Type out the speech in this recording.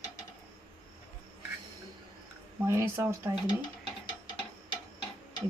Mayonnaise ಸವರ್ತಾ ಇದ್ದೀನಿ.